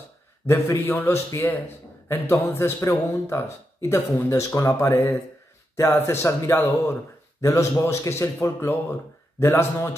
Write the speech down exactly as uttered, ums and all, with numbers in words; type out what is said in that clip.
de frío en los pies. Entonces preguntas y te fundes con la pared. Te haces admirador de los bosques y el folclor, de las noches.